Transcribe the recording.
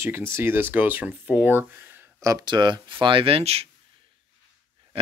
You can see this goes from 4 up to 5 inch.